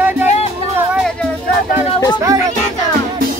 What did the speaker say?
Mierda.